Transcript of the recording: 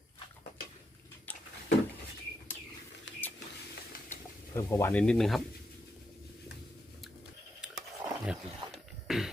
เพิ่มความหวานนิดนึงครับ เนี่ย